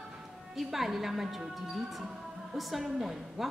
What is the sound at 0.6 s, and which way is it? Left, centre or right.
A woman's voice, centre.